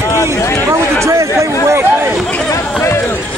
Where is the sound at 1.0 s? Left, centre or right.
Right.